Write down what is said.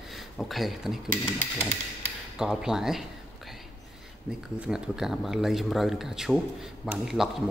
OK តនេះគឺមានកន្លែងកលផ្លែ។ OK នេះគឺសម្រាប់ធ្វើការបាទលៃជម្រៅនៃការឈូសបាទនេះ lock។